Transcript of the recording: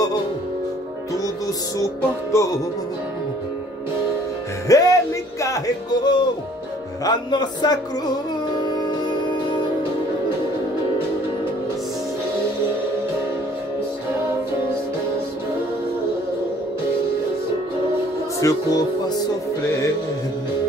Tudo suportou. Ele carregou a nossa cruz. Seu corpo a sofrer.